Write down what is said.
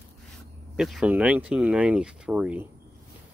It's from 1993.